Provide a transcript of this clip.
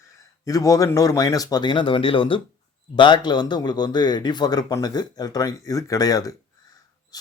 இது போக இன்னொரு மைனஸ் பார்த்தீங்கன்னா, இந்த வண்டியில் வந்து பேக்கில் வந்து உங்களுக்கு வந்து டீஃபாகர் பண்ணுக்கு எலக்ட்ரானிக் இது கிடையாது.